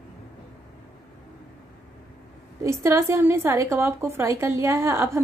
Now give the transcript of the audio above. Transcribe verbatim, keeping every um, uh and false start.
तो इस तरह से हमने सारे कबाब को फ्राई कर लिया है। अब हम।